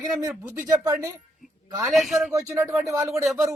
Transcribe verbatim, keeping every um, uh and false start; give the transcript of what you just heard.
మీరు బుద్ధి చెప్పండి. కాళేశ్వరంకి వచ్చినటువంటి వాళ్ళు కూడా ఎవరు.